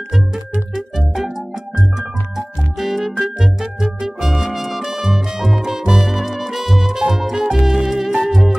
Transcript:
(no speech)